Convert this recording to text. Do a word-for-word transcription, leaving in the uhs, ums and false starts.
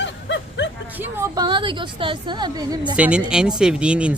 Kim o? Bana da göstersene, benim de. Senin en sevdiğin.